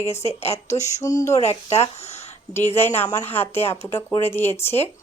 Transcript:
গেছে। এত সুন্দর একটা ডিজাইন আমার হাতে আপুটা করে দিয়েছে।